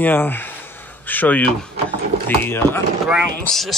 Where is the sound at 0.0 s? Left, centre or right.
Centre.